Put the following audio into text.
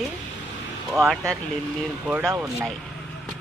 Water లిల్లీలు కూడా ఉన్నాయి.